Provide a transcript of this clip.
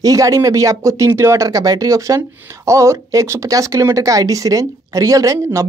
इस गाड़ी में भी आपको 3 किलोवाटर का बैटरी ऑप्शन और 150 किलोमीटर का IDC range, real range 90।